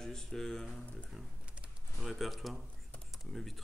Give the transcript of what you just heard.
Juste le répertoire, ça m'évitera.